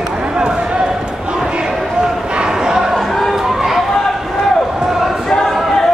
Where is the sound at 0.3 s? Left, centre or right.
Right.